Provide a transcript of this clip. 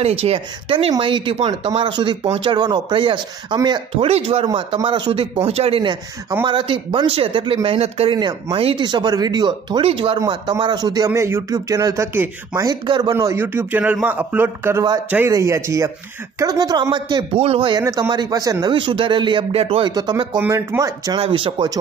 છે તેની માહિતી પણ તમારા સુધી પહોંચાડવાનો પ્રયાસ અમે થોડી જ વારમાં તમારા સુધી પહોંચાડીને અમારાથી બનશે તેટલી મહેનત કરીને માહિતીસભર વિડીયો થોડી જ વારમાં તમારા સુધી અમે યુટ્યુબ ચેનલ થકી માહિતગાર બનો યુટ્યુબ ચેનલમાં અપલોડ કરવા જઈ રહ્યા છીએ. ખેડૂત મિત્રો, આમાં ક્યાંય ભૂલ હોય અને તમારી પાસે નવી સુધારેલી અપડેટ હોય તો તમે કોમેન્ટમાં જણાવી શકો છો.